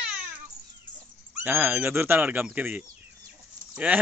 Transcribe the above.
ఇంకా దూరుతాడు వాడు గంప కిందకి.